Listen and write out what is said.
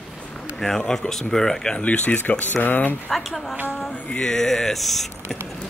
Now I've got some burek and Lucy's got some baklava. Yes.